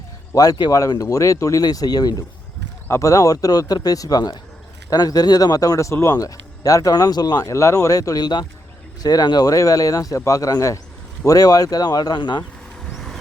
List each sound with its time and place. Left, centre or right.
0.3 s speech: left
1.6 s speech: left
3.0 s a man's voice: left
7.4 s speech: left
9.0 s speech: left
9.5 s a man's voice: left